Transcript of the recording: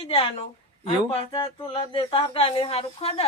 દેવાનું. એવું? પાછા તુલા દેવતા હરગાની હારું ખોદે.